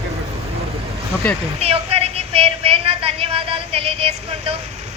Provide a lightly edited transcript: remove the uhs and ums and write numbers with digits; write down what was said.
Okay. ప్రతి ఒక్కరికి పేరు పేరున ధన్యవాదాలు తెలియజేసుకుంటూ.